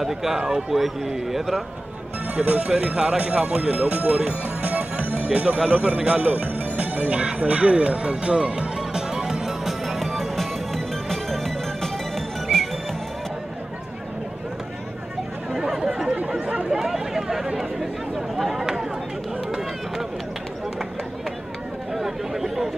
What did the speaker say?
Όπου έχει έδρα και προσφέρει χαρά και χαμόγελο όπου μπορεί. Και το καλό φέρνει καλό. Συγχαρητήρια, ευχαριστώ.